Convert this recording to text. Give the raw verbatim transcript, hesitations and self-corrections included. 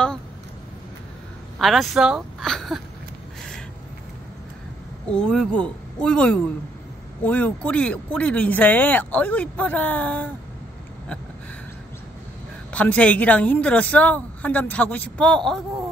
알았어. 어이구, 어이구, 어이구, 어이구, 꼬리, 꼬리로 인사해. 어이구, 이뻐라. 밤새 애기랑 힘들었어? 한잠 자고 싶어? 어이구.